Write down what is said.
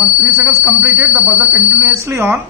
Once 3 seconds completed, the buzzer continuously on.